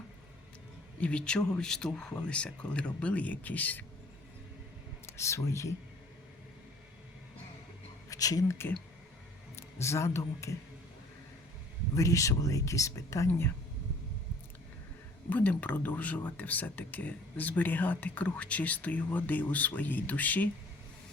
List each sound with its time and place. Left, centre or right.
1.0 s speech: centre
5.1 s speech: left
8.1 s speech: left
8.4 s a man's voice: left
11.9 s speech: left
15.3 s speech: left